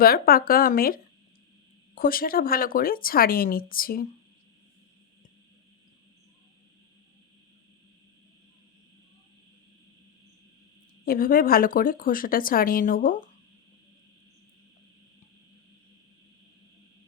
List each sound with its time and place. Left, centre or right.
0.0 s speech: left
2.0 s speech: left
11.0 s speech: left